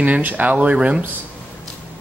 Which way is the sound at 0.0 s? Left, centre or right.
Right.